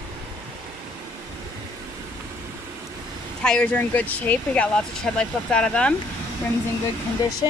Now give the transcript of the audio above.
Tires are in good shape. We got lots of tread life left out of them. Rims in good condition.